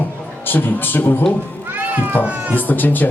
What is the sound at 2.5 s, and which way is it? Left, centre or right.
Speech, left.